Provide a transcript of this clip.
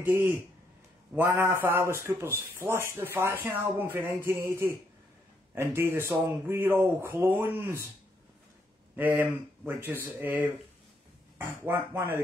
Do one off Alice Cooper's Flush the Fashion album for 1980, and do the song We're All Clones, which is one of the